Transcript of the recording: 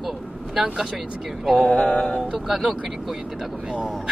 こう何箇所につけるみたいなとかのクリコ言ってた。ごめん。